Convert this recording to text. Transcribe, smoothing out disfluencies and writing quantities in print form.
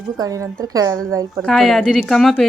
Book आणि नंतर खेळायला जाईल परत. काय आधी रिकामा.